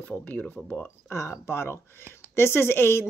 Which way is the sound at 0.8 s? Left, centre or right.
Left.